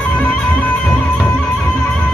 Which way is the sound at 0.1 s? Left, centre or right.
Centre.